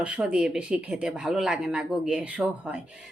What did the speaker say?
দিয়ে বেশি খেতে ভালো লাগে না গো, গ্যাসও হয়।